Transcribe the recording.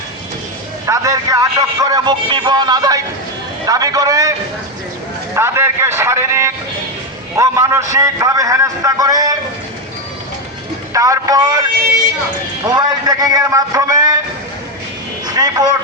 তাদেরকে আটক করে মুক্তিপণ আদায় দাবি করে তাদেরকে শারীরিক ও মানসিকভাবে হেনস্থা করে তারপর মোবাইল ট্র্যাকিংয়ের মাধ্যমে শ্রীপুর।